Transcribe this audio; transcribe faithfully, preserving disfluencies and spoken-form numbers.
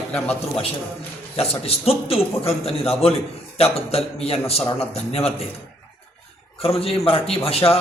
आपल्या मातृभाषेला, त्यासाठी स्तुत्य उपक्रम त्यांनी राबवले, त्याबद्दल मी यांना सर्वांना धन्यवाद देतो. खरं म्हणजे मराठी भाषा.